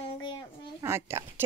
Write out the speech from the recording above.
Ata.